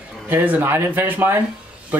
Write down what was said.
His and I didn't finish mine, but